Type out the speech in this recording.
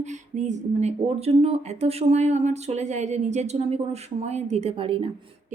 মানে ওর জন্য এত সময় আমার চলে যায় যে নিজের জন্য আমি কোনো সময় দিতে পারি না।